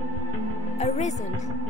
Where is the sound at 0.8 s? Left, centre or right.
Left.